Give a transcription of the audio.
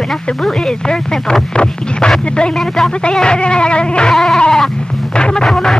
And I said, well, it is very simple. You just go to the building manager's office.